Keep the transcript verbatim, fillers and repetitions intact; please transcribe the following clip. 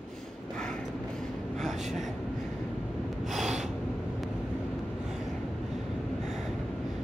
Oh, shit.